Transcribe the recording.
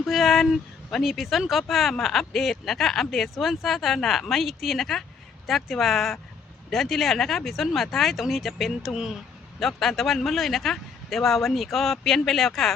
เพื่อนวันนี้พี่ส้นก็พามาอัปเดตนะคะ อัปเดตสวนสาธารณะใหม่อีกทีนะคะ จากที่ว่าเดือนที่แล้วนะคะพี่ส้นมาท้ายตรงนี้จะเป็นตุงดอกตาลตะวันมาเลยนะคะ แต่ว่าวันนี้ก็เปลี่ยนไปแล้วค่ะ